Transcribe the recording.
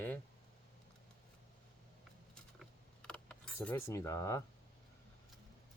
제거했습니다.